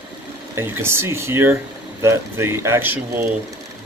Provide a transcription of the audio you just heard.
And you can see here that the actual